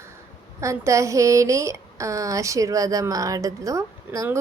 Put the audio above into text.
ಅಂತ ಹೇಳಿ ಆಶೀರ್ವಾದ ಮಾಡಿದ್ಲು. ನನಗೂ.